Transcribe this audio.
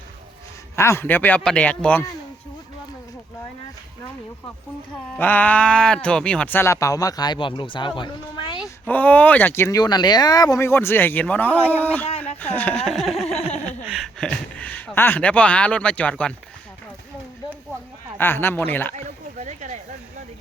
เอาเดี๋ยวไปเอาปลาแดกบอง หนึ่งชุดรวม1,600นะ น้องหมิวขอบคุณค่ะ ว้าโถมีหอดซาลาเปามาขายบอมลูกสาวข่อย หนูไหม โอ้อยากกินอยู่นั่นแหละบ่มีคนซื้อให้กินบ่เนาะ ยังไม่ได้นะคะ อ่ะเดี๋ยวพ่อหารถมาจอดก่อน ค่ะพ่อมึงเดินกวางอยู่ค่ะ อ่ะน้ำโมนี่ละ ไอ้ลูกกูไปได้กันเลยเรา